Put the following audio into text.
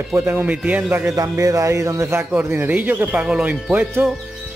Después tengo mi tienda que también de ahí donde saco el dinerillo, que pago los impuestos.